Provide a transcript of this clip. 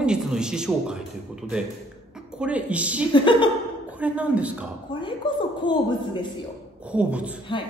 本日の石紹介ということで、これ石？これ何ですか？これこそ鉱物ですよ。鉱物。はい。